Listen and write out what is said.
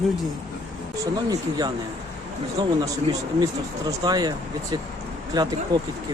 Людей. Шановні кияни, знову наше місто страждає від цих клятих покидьків.